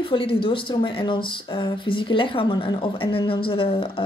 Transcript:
Volledig doorstromen in ons fysieke lichaam en in onze